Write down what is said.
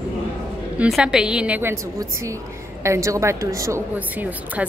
Mhlambe yini ekwenza ukuthi njengoba dusho ukuthi usichaza.